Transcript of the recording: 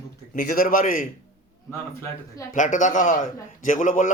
নিজেদের বাড়ি? না না, ফ্ল্যাটে থাকি। ফ্ল্যাটে দেখা হয়। যেগুলো বললাম।